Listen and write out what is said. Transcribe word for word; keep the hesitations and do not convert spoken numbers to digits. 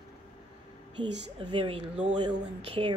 He's a very loyal and caring.